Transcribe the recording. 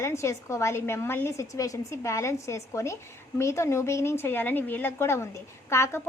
చేసుకోవాలి, మిమ్మల్ని situations balance చేసుకొని మీతో న్యూ బిగినింగ్ చేయాలని వీళ్ళకి కూడా ఉంది. కాకపోతే.